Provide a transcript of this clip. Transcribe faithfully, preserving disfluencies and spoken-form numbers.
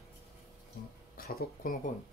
この角っこの方に。